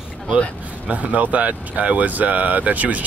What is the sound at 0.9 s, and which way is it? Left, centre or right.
Speech, right.